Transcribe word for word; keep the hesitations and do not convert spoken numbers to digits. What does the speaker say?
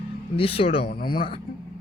દિસોડો હમણાં.